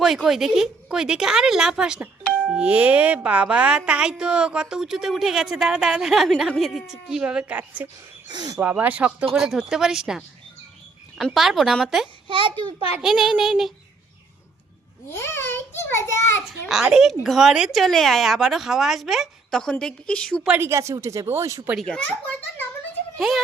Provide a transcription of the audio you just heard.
কই কই দেখি, কই দেখি, আরে লাফাস না। এ বাবা, তাই তো কত উঁচুতে উঠে গেছে। দাঁড়া দাঁড়া দাঁড়া, আমি নামিয়ে দিচ্ছি। কিভাবে কাটছে বাবা, শক্ত করে ধরতে পারিস না। আমি পারবো না আমাতে। হ্যাঁ, তুমি পারবে। এই নে, এই নে, এই নে। কি মজা আজকে। আরে ঘরে চলে আয়, আবারও হাওয়া আসবে, তখন দেখবি কি সুপারি গাছে উঠে যাবে, ওই সুপারি গাছে। হ্যাঁ।